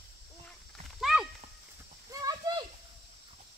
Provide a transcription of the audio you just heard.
Này! Này chị!